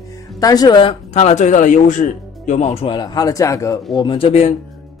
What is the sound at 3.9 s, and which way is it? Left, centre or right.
Speech, left.